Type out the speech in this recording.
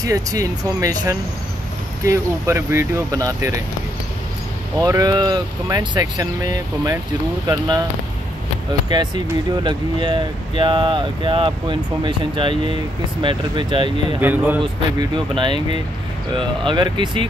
अच्छी अच्छी इन्फॉर्मेशन के ऊपर वीडियो बनाते रहेंगे। और कमेंट सेक्शन में कमेंट ज़रूर करना, कैसी वीडियो लगी है, क्या क्या आपको इन्फॉर्मेशन चाहिए, किस मैटर पे चाहिए, हम लोग उस पर वीडियो बनाएंगे। अगर किसी।